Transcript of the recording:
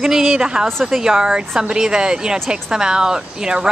You're gonna need a house with a yard, somebody that, you know, takes them out, you know,